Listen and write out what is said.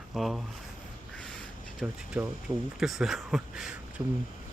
아, 진짜 진짜 좀 웃겼어요. 좀.